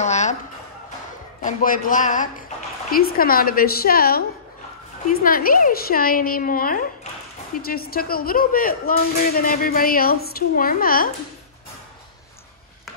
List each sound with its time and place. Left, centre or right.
0.0 s a sound: left
1.4 s speech: left
5.2 s speech: left